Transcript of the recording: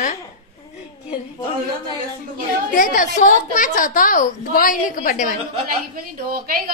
त्यही त शोकमा छ त हौ बहिनीको बर्थडेमा। लागि पनि ढोकै।